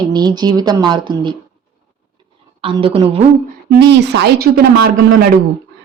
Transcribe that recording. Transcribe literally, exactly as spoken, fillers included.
నీ జీవితం మారుతుంది. అందుకు నువ్వు నీ సాయి చూపిన మార్గంలో నడువు.